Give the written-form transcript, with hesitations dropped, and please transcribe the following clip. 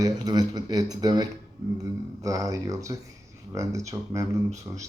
Yardım etti demek daha iyi olacak. Ben de çok memnunum sonuçta.